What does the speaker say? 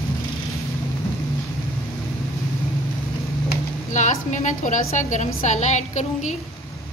Last में मैं थोड़ा सा गरम मसाला ऐड करूँगी।